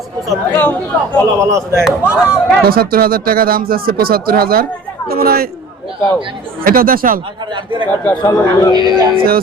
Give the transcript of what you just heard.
75,000 টাকা দাম চাচ্ছে, 75,000। তো মনে হয় এটা দেশাল।